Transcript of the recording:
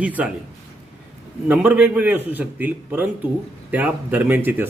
चालेल. नंबर वेगवेगळे असू शकतील, परंतु त्या दरम्यानचे ते.